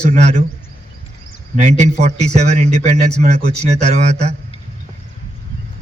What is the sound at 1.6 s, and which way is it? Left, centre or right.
A man's voice, right.